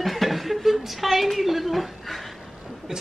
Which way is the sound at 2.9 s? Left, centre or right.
Centre.